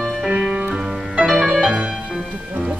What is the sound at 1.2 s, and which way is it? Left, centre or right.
Music, centre.